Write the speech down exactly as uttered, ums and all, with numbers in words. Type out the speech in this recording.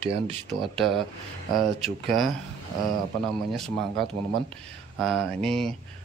Kemudian di situ ada uh, juga uh, apa namanya semangka teman-teman. Nah, ini.